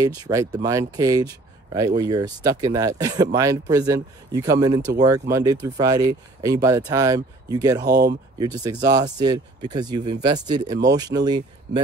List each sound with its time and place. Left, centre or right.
0.0 s speech: centre
7.9 s speech: right
8.4 s speech: centre